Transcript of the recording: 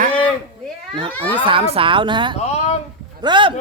นะครับ อันนี้สามสาวนะฮะ เริ่ม